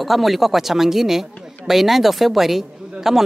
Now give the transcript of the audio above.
Kama ulikuwa kwa chama ngine, by 9th of February kama.